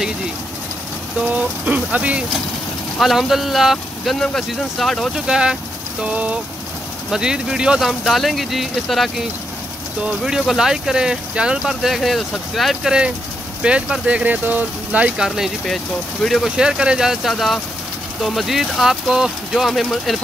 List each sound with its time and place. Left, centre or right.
1.2 s speech: centre
3.0 s speech: centre
5.1 s speech: centre
13.6 s speech: centre